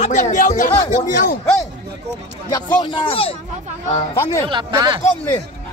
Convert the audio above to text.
อย่างเดียวอย่ารับอย่างเดียวเฮ้ย อย่าก้มนะ ฟังนี่อย่าไปก้มดิ